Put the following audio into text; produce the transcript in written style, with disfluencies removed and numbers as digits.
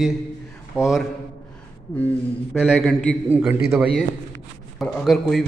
और bell icon की घंटी दबाइए। और अगर कोई।